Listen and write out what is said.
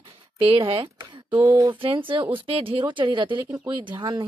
पेड़ है। तो फ्रेंड्स उस पर ढेरों चढ़ी रहती है, लेकिन कोई ध्यान नहीं।